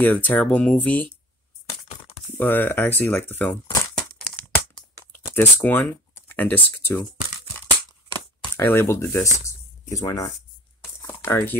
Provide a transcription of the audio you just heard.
A terrible movie, but I actually like the film. Disc 1 and disc 2. I labeled the discs because why not? Alright, here.